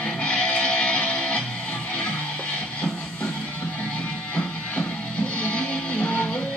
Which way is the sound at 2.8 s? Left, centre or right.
Centre.